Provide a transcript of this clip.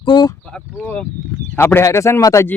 આપણે હારે છે ને માતાજી.